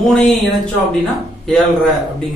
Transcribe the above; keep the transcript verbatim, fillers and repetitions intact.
மூணையும் இணைச்சோம் அப்படின்னா ஏழரை அப்படிங்கிற.